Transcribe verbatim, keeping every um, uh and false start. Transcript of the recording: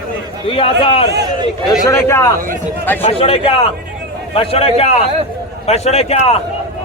দুই হাজার দুশো টাকা, পাঁচশো টাকা, পাঁচশো টাকা, পাঁচশো টাকা।